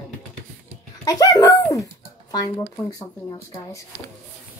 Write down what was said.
I can't move! Fine, we're playing something else, guys.